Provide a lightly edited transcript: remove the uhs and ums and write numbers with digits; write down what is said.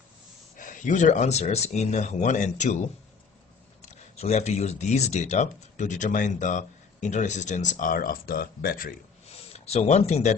Use your answers in 1 and 2. So we have to use these data to determine the internal resistance R of the battery. So one thing that